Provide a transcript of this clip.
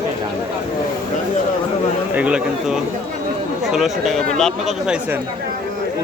এগুলো কিন্তু 1600 টাকা বললো। আপনি কত চাইছেন?